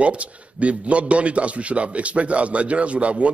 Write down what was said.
They've not done it as we should have expected, as Nigerians would have wanted.